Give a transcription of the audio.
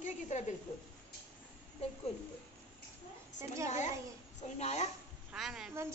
की तरह बिल्कुल बिल्कुल। समझ में आया? समझ में आया? हाँ मैम।